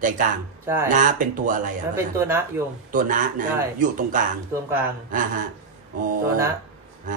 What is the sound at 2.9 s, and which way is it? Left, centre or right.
Speech, right.